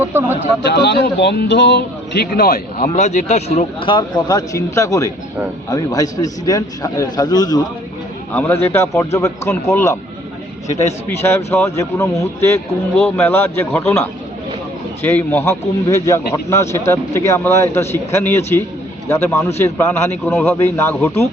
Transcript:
জ্বালানো বন্ধ ঠিক নয়। আমরা যেটা সুরক্ষার কথা চিন্তা করে, আমি ভাইস প্রেসিডেন্ট সাজু হুজুর, আমরা যেটা পর্যবেক্ষণ করলাম সেটা এসপি সাহেব সহ যে কোনো মুহূর্তে কুম্ভ মেলার যে ঘটনা, সেই মহাকুম্ভে যা ঘটনা, সেটার থেকে আমরা এটা শিক্ষা নিয়েছি যাতে মানুষের প্রাণহানি কোনোভাবেই না ঘটুক।